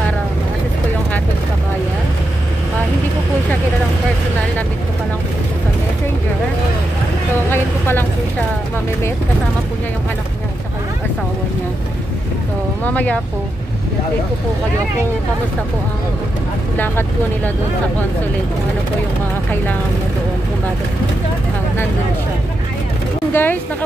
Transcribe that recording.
Para ma-assist ko yung ating kabayan. Hindi ko po siya kilalang personal, na-meet ko pa lang po siya sa Messenger. So ngayon ko pa lang po siya mamimit. Kasama po niya yung anak niya at saka yung asawa niya. So mamaya po, i-update ko po kayo kung kamusta po ang lakad po nila doon sa consulate, kung ano po yung mga kailangan niya doon, kung bakit nandun siya. Guys,